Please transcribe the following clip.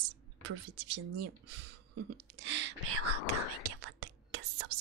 Prove it if you're new. Very welcome. Thank you for the subs.